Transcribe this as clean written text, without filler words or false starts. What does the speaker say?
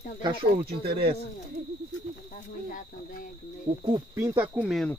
Cachorro te interessa? Tá ruim já também, é O cupim tá comendo.